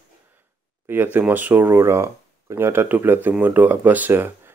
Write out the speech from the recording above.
ပယီၤသုးမီၤစိရိၤဒီး ကညီတၢ်ထူၣ်ဖျဲးသုးမုၢ်ဒိၣ်အဘၢၣ်စၢၤ